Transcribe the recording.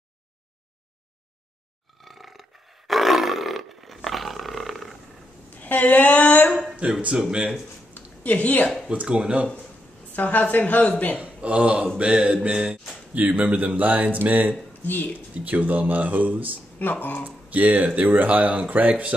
Hello? Hey, what's up, man? You're here. What's going on? So how's them hoes been? Oh, bad, man. You remember them lions, man? Yeah. You killed all my hoes? Nuh-uh. Yeah, they were high on crack.